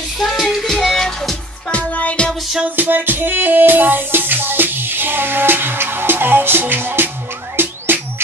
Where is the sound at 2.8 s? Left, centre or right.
Right.